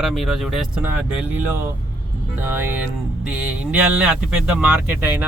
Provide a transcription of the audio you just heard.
ఈరోజు విడేస్తున్న ఢిల్లీలో ఇండియాలోనే అతిపెద్ద మార్కెట్ అయిన